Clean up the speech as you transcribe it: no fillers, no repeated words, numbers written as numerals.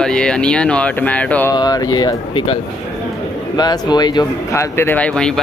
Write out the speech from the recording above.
और ये अनियन और टमाटो और ये पिकल, बस वही जो खाते थे भाई वहीं पर।